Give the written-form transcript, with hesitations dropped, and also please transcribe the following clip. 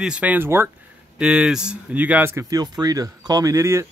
These fans work is, and you guys can feel free to call me an idiot.